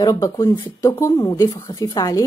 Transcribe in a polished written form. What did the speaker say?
يا رب أكون فدتكم وضيفه خفيفة عليكم.